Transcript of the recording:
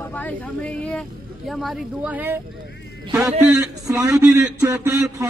भाई हमें ये हमारी दुआ है। चौथे सलाउद्दीन चौथे।